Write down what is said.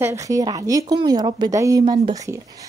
مساء الخير عليكم ويا رب دايما بخير.